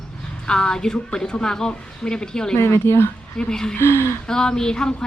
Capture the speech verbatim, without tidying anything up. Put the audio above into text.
อ่า YouTube เปิด YouTube มาก็ไม่ได้ไปเที่ยวเลย ไม่ได้ไปเที่ยว ไม่ได้ไปเลยแล้วก็มีถ้ำควาย